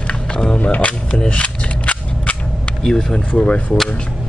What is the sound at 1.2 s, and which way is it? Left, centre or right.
Cap gun, left.